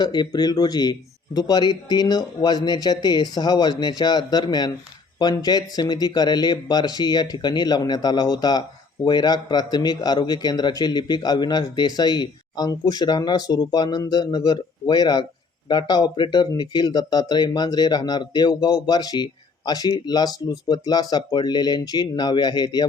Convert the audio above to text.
April रोजी दुपारी 3 वाजण्याच्या ते 6 वाजण्याच्या दरम्यान पंचायत समिती कार्यालय बार्शी या ठिकाणी लावण्यात आला होता. वैराग प्राथमिक आरोग्य केंद्राचे लिपिक अविनाश देसाई, अंकुश राहणार स्वरूपानंद नगर वैराग, डाटा ऑपरेटर निखिल दत्तात्रय मांजरे राहणार देवगाव बार्शी अशी लाचलुचपतला सापडलेल्यांची नावे आहेत. या.